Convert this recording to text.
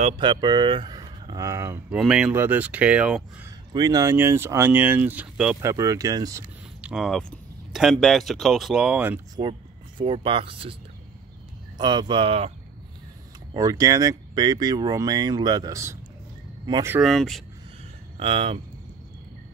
Bell pepper, romaine lettuce, kale, green onions, onions, bell pepper again, 10 bags of coleslaw, and four boxes of organic baby romaine lettuce, mushrooms,